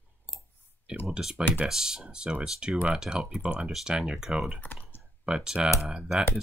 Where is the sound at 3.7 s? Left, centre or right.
Centre.